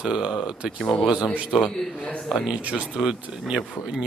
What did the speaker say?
таким образом, что они чувствуют.